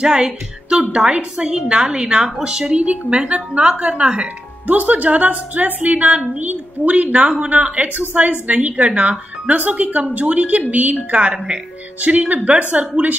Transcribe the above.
जाए तो डाइट सही ना लेना और शारीरिक मेहनत ना करना है। दोस्तों, ज्यादा स्ट्रेस लेना, नींद पूरी ना होना, एक्सरसाइज नहीं करना नसों की कमजोरी के मेन कारण है। शरीर में ब्लड सर्कुलेशन।